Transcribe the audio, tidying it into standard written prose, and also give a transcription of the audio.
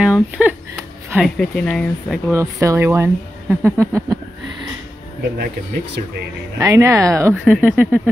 $5.59 is like a little silly one. But like a mixer baby. I know.